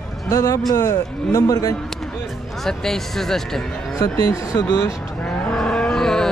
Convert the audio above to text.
दादा, आपलं नंबर काय? 8767. 8767.